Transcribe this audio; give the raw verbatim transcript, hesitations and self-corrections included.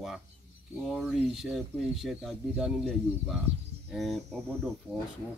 Wa kí wọ́n rí iṣẹ́ pé iṣẹ́ ta gbé dání nílẹ̀ Yorùbá, wọ́n gbọ́dọ̀ fọwọ́sowọ́pọ̀.